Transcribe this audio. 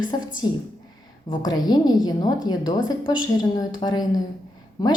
Ссавців. В Україні єнот є досить поширеною твариною.